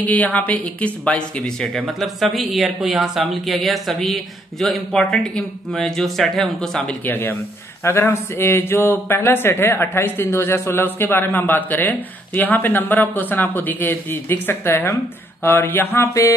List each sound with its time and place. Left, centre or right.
0.0 s speech: centre
2.0 s speech: centre
7.1 s speech: left